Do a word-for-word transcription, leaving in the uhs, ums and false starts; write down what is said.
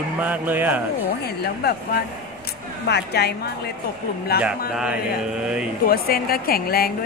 มากเลยอ่ะ โอ้โหเห็นแล้วแบบว่า บาดใจมากเลยตกหลุมรัก อยาก มาก ได้ เลยอะ เลย ตัวเส้นก็แข็งแรงด้วย